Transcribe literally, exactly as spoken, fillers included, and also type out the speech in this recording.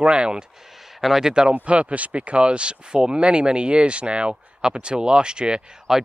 Ground. And I did that on purpose because for many, many years now, up until last year, I'd